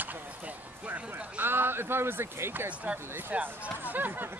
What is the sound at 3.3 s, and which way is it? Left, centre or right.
Speech, right.